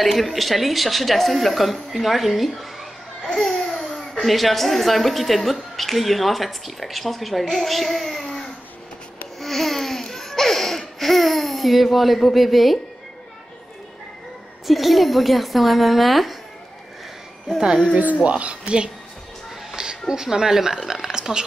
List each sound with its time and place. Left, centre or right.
0.0 s a child's voice: centre
9.4 s a sound: centre
10.1 s laughter: centre
12.2 s speech: centre
14.7 s speech: centre
18.2 s speech: right
19.7 s speech: right